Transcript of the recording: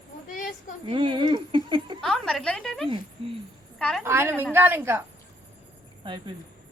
అవును, మరి ఎట్లా తింటుంది? కారం. ఆయన మింగాలి ఇంకా. అయిపోయింది.